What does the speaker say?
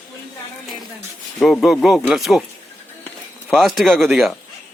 Go go go, let's go. ఫాస్ట్గా కొద్దిగా.